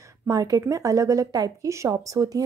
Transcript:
Market में अलग अलग टाइप की शॉप्स होती हैं।